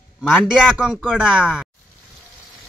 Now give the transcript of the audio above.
ମାଣ୍ଡିଆ କଙ୍କଡ଼ା।